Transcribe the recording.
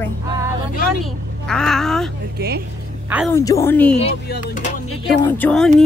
A don Johnny. Ah. ¿El qué? A don Johnny. Obvio, a don Johnny. Don Johnny.